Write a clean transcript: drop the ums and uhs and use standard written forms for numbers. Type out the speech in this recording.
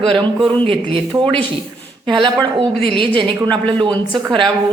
गरम करून घेतली आहे थोडीशी. ह्याला पण ऊब दिली जेणेकरून आपलं लोणचं खराब होऊ.